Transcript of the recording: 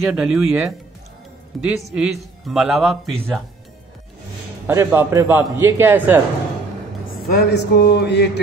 डली हुई है। This is Malawa pizza. अरे बाप रे बाप, ये क्या है सर? सर इसको ये।